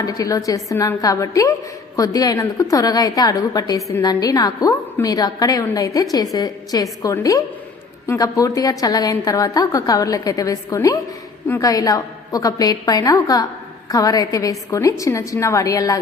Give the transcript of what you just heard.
క్వాంటిటీలో చేస్తున్నాను కాబట్టి కొద్దిగా అయినందుకు త్వరగా అయితే అడుగు పట్టేసిందండి నాకు. మీరు అక్కడే ఉండి అయితే చేసుకోండి. ఇంకా పూర్తిగా చల్లగా అయిన తర్వాత ఒక కవర్లోకి అయితే వేసుకొని ఇంకా ఇలా ఒక ప్లేట్ పైన ఒక కవర్ అయితే వేసుకొని చిన్న చిన్న వడియల్లాగా.